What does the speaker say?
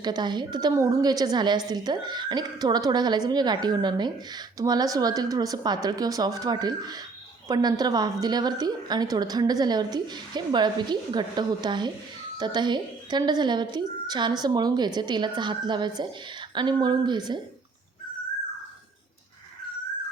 शक्यता आहे. तर त्या मोडून घ्यायच्या झाल्या असतील तर, आणि थोडं थोडं घालायचं म्हणजे गाठी होणार नाही. तुम्हाला सुरुवातीला थोडंसं पातळ किंवा सॉफ्ट वाटेल, पण नंतर वाफ दिल्यावरती आणि थोडं थंड झाल्यावरती हे बऱ्यापैकी घट्ट होत आहे. तर आता हे थंड झाल्यावरती छान असं मळून घ्यायचं आहे, तेलाचा हात लावायचा आहे आणि मळून घ्यायचं आहे.